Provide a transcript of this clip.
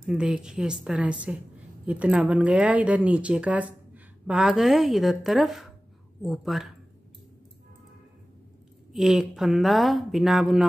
देखिए इस तरह से इतना बन गया। इधर नीचे का भाग है, इधर तरफ ऊपर। एक फंदा बिना बुना।